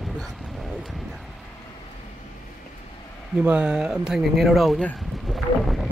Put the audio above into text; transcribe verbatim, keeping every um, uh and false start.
Được. Nhưng mà âm thanh này nghe đau đầu nhá.